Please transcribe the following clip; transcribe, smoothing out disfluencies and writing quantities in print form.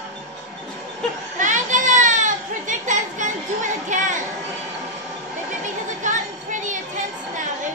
I'm gonna predict that it's gonna do it again. Because it's gotten pretty intense now.